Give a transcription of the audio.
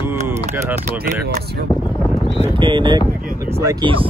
Ooh, good hustle over there. Okay, Nick. Looks like he's